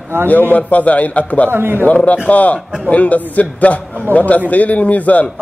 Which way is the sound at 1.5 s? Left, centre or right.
Right.